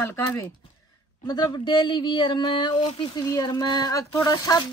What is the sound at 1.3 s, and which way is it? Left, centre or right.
Speech, left.